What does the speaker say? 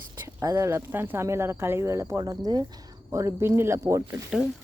அதில் தான் சமையலறை கழிவுகளை கொண்டு வந்து ஒரு பின்னில் போட்டுட்டு.